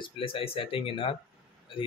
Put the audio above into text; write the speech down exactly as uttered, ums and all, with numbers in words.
Display size setting in our.